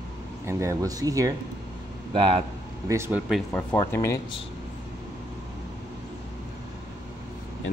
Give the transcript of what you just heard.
And then we'll see here that this will print for 40 minutes. And